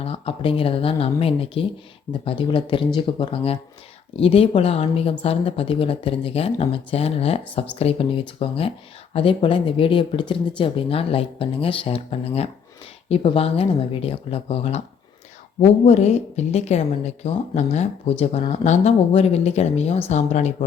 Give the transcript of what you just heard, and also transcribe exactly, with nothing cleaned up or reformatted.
அப்படிங்கிறத தான் நம்ம இன்றைக்கி இந்த பதிவில் தெரிஞ்சுக்க போகிறோங்க. இதே போல் ஆன்மீகம் சார்ந்த பதிவுகளை தெரிஞ்சுக்க நம்ம சேனலை சப்ஸ்கிரைப் பண்ணி வச்சுக்கோங்க. அதே போல் இந்த வீடியோ பிடிச்சிருந்துச்சு அப்படின்னா லைக் பண்ணுங்கள், ஷேர் பண்ணுங்கள். இப்போ வாங்க நம்ம வீடியோக்குள்ளே போகலாம். ஒவ்வொரு வெள்ளிக்கிழமை அன்றைக்கும் நம்ம பூஜை பண்ணணும். நான் தான் ஒவ்வொரு வெள்ளிக்கிழமையும் சாம்பிராணி போடுவேன்.